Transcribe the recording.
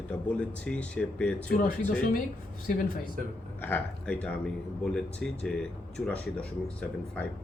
এটা বলেছি, সে পেয়েছে 84.75। হ্যাঁ, এটা আমি বলেছি যে 84.75।